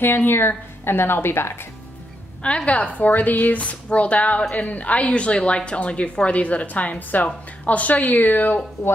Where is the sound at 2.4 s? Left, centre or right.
Left.